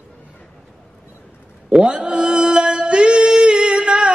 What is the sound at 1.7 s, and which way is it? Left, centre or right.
Music, right.